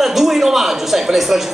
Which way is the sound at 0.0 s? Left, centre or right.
Centre.